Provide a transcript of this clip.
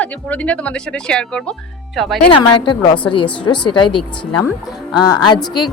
আজকে পুরো দিনটা তোমাদের সাথে শেয়ার করব, সবাই। আমার একটা গ্রসারি এসেছিলো, সেটাই দেখছিলাম। আজকে।